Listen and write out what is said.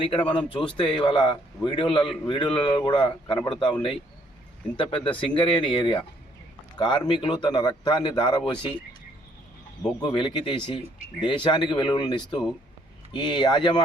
ఇక్కడ మనం చూస్తే ఇవాళ వీడియోలలో కూడా కనబడుతూ ఉన్నాయి. ఇంత పెద్ద సింగరేణి ఏరియా కార్మికులు తన రక్తాన్ని దారబోసి బొగ్గు వెలికి తీసి దేశానికి వెలుగులనిస్తూ ఈ.